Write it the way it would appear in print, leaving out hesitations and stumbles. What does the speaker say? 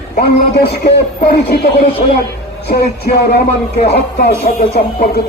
বাংলাদেশকে পরিচিত করেছিলেন, সেই জিয়াউর রহমানকে হত্যার সাথে সম্পর্কিত।